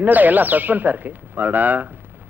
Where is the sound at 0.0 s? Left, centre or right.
Right.